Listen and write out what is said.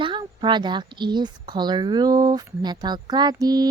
Ang product is color roof, metal cladding,